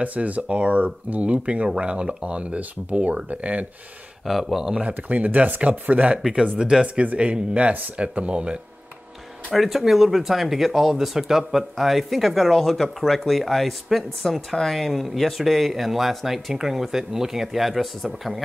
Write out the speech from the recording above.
Addresses are looping around on this board. And well, I'm gonna have to clean the desk up for that because the desk is a mess at the moment. All right, it took me a little bit of time to get all of this hooked up, but I think I've got it all hooked up correctly. I spent some time yesterday and last night tinkering with it and looking at the addresses that were coming